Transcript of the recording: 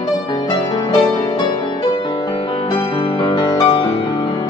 (no speech)